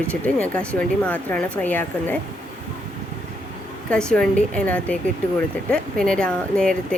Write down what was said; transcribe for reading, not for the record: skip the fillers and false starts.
ഒഴിച്ചിട്ട് ഞാൻ കശുവണ്ടി മാത്രമാണ് ഫ്രൈ ആക്കുന്നത്. കശുവണ്ടി അതിനകത്തേക്ക് ഇട്ട് കൊടുത്തിട്ട് പിന്നെ നേരത്തെ